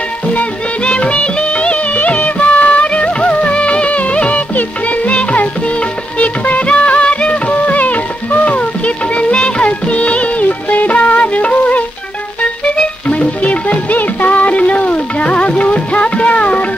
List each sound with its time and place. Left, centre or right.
0.8 s music of bollywood: left
6.1 s music: left
7.5 s music: left
9.7 s music of bollywood: left
13.1 s music: left